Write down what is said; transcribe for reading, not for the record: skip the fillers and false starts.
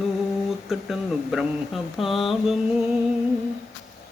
ఒకటను బ్రహ్మభావము.